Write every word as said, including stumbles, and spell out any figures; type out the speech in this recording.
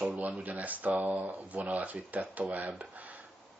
Hasonlóan ugyanezt a vonalat vitted tovább.